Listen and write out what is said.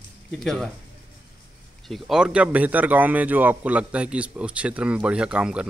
ये कर रहा है। ठीक। और क्या बेहतर गांव में जो आपको लगता है कि उस क्षेत्र में बढ़िया काम करना?